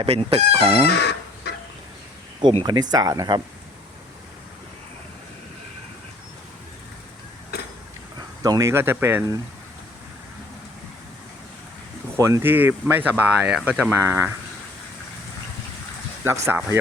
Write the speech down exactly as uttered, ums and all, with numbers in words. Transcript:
เป็นตึกของ กลุ่มคณิตศาสตร์นะครับ ตรงนี้ก็จะเป็น คนที่ไม่สบายอ่ะก็จะมา รักษาพยา